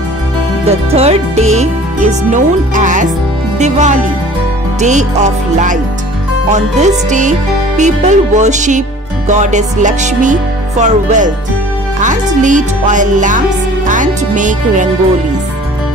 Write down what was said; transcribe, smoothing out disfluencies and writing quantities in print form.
The third day is known as Diwali, Day of Light. On this day, people worship Goddess Lakshmi for wealth and lit oil lamps and make rangolis.